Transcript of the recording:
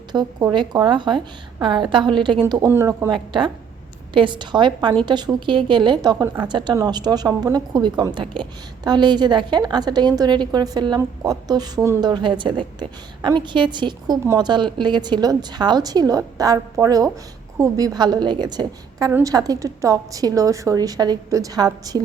করে করা হয় আর তাহলে এটা কিন্তু অন্যরকম একটা টেস্ট হয়। পানিটা শুকিয়ে গেলে তখন আচারটা নষ্ট হওয়ার সম্ভাবনা খুবই কম থাকে। তাহলে এই যে দেখেন আচারটা কিন্তু রেডি করে ফেললাম, কত সুন্দর হয়েছে দেখতে। আমি খেয়েছি, খুব মজা লেগেছিল, ঝাল ছিল তারপরেও খুবই ভালো লেগেছে, কারণ সাথে একটু টক ছিল, সরিষার একটু ঝাল ছিল।